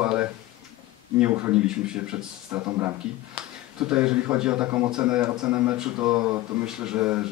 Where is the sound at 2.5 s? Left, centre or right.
Centre.